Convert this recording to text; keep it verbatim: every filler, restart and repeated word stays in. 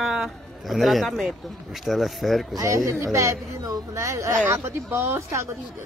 Tá o tratamento. Os teleféricos aí. Aí A gente bebe de novo, né? É. Água de bosta, água de...